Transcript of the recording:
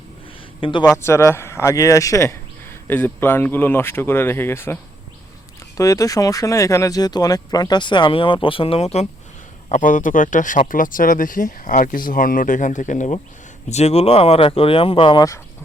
কিন্তু বাচ্চারা আগে এসে এই যে প্লান্টগুলো নষ্ট করে রেখে গেছে। তো এতে সমস্যা নেই, এখানে যেহেতু অনেক প্লান্ট আছে, আমি আমার পছন্দ মতন আপাতত কয়েকটা শাপলার চারা দেখি, আর কিছু হর্নট এখান থেকে নেব, যেগুলো আমার অ্যাকোয়ারিয়াম বা আমার